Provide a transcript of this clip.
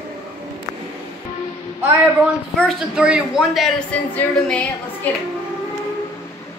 Alright, everyone, first to 3, 1 to Edison, 0 to me. Let's get it.